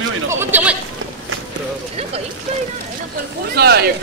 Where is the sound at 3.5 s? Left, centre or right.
Right.